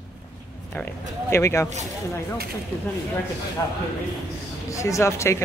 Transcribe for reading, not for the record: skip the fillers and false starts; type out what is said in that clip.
All right, here we go. And I don't think there's any records out here either. She's off taking.